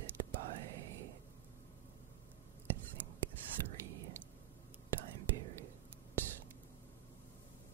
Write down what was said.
By, I think, three time periods.